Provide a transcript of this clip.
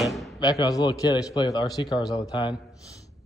Back when I was a little kid, I used to play with RC cars all the time.